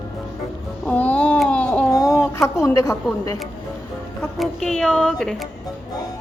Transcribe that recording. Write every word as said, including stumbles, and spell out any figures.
어, 어, 갖고 온대, 갖고 온대. 갖고 올게요. 그래.